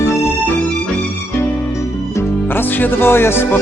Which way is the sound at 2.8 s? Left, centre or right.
Left.